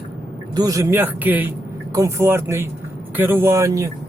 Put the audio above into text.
Дуже м'який, комфортний в керуванні.